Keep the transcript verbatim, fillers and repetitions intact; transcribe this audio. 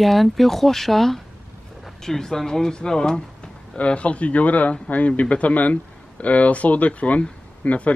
یان پێ خۆشە. شویستان ئەو نووسراوە خەڵکی گەورە بەتەمەن سەد و دە کرۆن نەفەر.